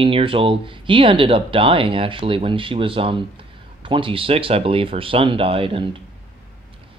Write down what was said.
Years old. He ended up dying, actually, when she was 26, I believe. Her son died, and